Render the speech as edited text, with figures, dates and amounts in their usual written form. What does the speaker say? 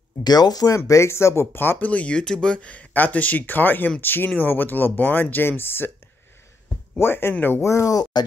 Girlfriend breaks up with popular YouTuber after she caught him cheating on her with LeBron James. What in the world?